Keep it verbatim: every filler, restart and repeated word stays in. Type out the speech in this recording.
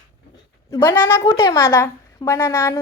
Banana कुठे आहे? मला बनाना आणून.